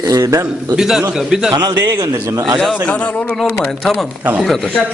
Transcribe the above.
Ben Bir dakika, bir dakika. Kanal D'ye göndereceğim. Ben ajansa Ya kanal olun olmayın, tamam. Tamam. Bu kadar.